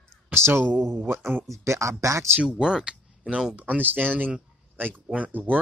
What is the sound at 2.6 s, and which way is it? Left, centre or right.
Speech, centre.